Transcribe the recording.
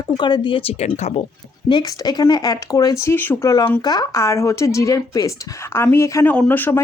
কুকারে দিয়ে চিকেন খাবো। নেক্সট এখানে অ্যাড করেছি শুকনো লঙ্কা আর হচ্ছে জিরের পেস্ট। আমি এখানে অন্য সময়।